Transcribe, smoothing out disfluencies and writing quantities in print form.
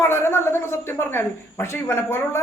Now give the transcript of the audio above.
വളരെ നല്ലതാണ് സത്യം പറഞ്ഞാൽ. പക്ഷെ ഇവനെ പോലുള്ള